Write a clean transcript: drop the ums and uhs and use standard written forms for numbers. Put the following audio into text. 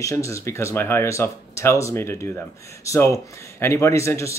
Is because my higher self tells me to do them. So anybody's interested.